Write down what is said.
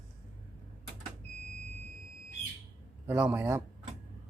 ไปลองใหม่นะครับ